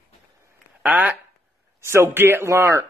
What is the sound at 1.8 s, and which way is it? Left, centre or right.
Speech, right.